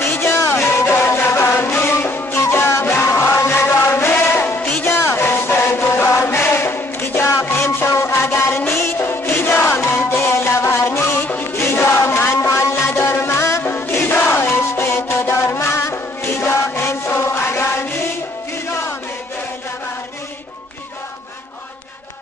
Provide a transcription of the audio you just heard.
کیجا؟ کیجا؟ کیجا؟ کیجا امشو اگر نی، کیجا مه دلور نی، کیجا من حال ندارمه، کیجا عشق تو دارمه، کیجا امشو اگر نی، کیجا مه دلور نی، کیجا من حال ندارمه.